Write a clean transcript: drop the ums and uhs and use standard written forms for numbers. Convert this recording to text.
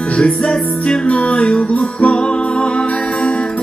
Жизнь за стеною глухой.